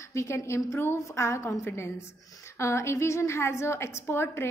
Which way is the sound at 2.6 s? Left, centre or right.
Left.